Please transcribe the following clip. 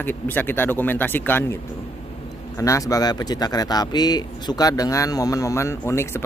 Bisa kita dokumentasikan gitu. Karena sebagai pecinta kereta api suka dengan momen-momen unik seperti.